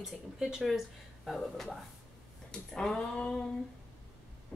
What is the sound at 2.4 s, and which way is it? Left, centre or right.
Speech, centre.